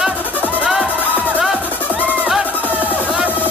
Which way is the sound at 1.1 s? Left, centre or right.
Right.